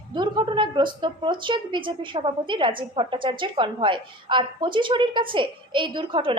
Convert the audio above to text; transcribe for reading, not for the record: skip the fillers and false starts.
দুর্ঘটনাগ্রস্ত প্রচ্ছদ বিজেপি সভাপতি রাজীব ভট্টাচার্যের কনভয়। আর কচিছড়ির কাছে এই দুর্ঘটনা।